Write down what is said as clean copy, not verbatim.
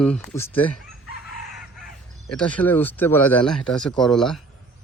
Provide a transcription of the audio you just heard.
উস্তে, এটা আসলে উস্তে বলা যায় না, এটা হচ্ছে করলা।